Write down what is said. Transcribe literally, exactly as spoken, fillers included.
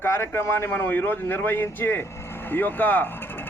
కార్యక్రమాన్ని మనం ఈరోజు నిర్వహించి ఈ యొక్క.